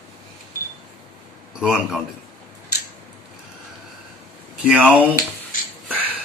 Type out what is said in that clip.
रोहन खंवटे की हांव.